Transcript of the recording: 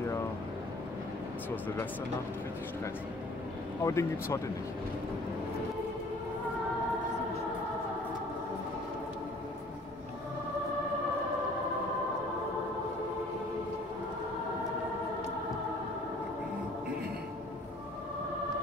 Ja, zur Silvesternacht richtig Stress. Aber den gibt's heute nicht.